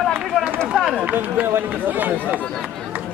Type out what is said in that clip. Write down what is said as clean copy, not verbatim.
Γρήγορα μπροστά ρε.